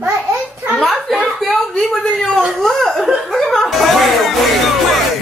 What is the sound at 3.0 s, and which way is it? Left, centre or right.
Chuckle, centre.